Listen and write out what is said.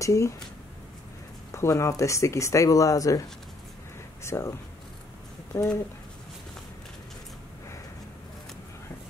Pulling off that sticky stabilizer. So, like that.